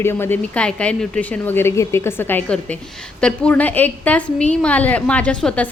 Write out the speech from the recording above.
व्हिडिओमध्ये मी काय काय न्यूट्रिशन वगैरे घेते, कसं काय करते. तर पूर्ण एक तास मी मला माझ्या स्वतः.